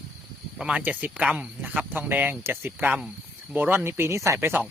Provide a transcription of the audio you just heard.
ประมาณ 70 กรัมนะครับ ทองแดง 70 กรัม โบรอนนี้ปีนี้ใส่ไป 2